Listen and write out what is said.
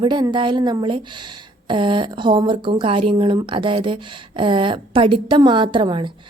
ഇവിടെ എന്തായാലും നമ്മൾ ഹോംവർക്കും കാര്യങ്ങളും, അതായത് പഠിത്തം മാത്രമാണ്.